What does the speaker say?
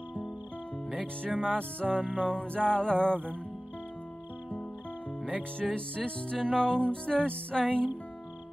Make sure my son knows I love him. Make sure his sister knows the same.